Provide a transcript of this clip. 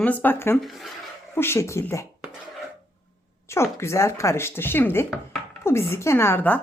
Bakın bu şekilde. Çok güzel karıştı. Şimdi bu bizi kenarda.